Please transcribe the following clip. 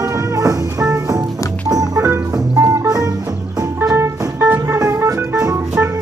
(no speech)